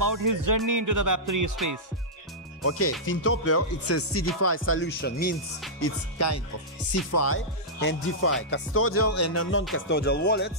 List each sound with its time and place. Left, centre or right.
0.0 s speech: right
2.6 s speech: left
5.8 s speech: left